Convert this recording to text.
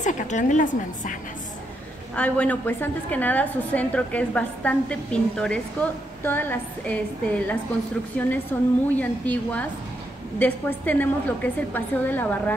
Zacatlán de las Manzanas? Ay, bueno, pues antes que nada su centro, que es bastante pintoresco, todas las construcciones son muy antiguas. Después tenemos lo que es el Paseo de la Barranca.